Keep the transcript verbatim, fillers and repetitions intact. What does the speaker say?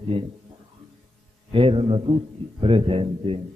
Erano tutti presenti.